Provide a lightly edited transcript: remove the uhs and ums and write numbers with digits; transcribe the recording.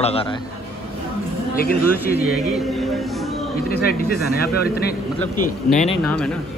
खा रहा है। लेकिन दूसरी चीज़ ये है कि इतनी सारी डिशेज हैं ना यहाँ पे, और इतने मतलब कि नए नए नाम है ना।